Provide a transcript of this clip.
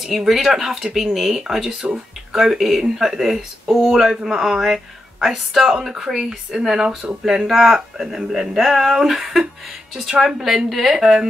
You really don't have to be neat. I just sort of go in like this all over my eye. I start on the crease and then I'll sort of blend up and then blend down. Just try and blend it.